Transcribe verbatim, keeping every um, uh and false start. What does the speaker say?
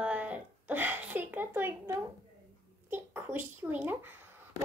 और तो देखा तो एकदम इतनी खुशी हुई ना।